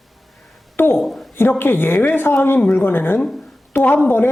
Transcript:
또 이렇게 예외사항인 물건에는 또 한 번의